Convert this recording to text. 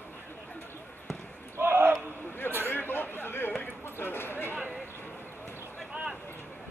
Sudija, proverite loptu, sudija, vidi kad puca.